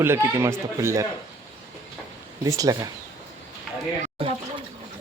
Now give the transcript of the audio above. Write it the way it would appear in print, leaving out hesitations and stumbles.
फुलं किती मस्त फुलल्यात, दिसलं का?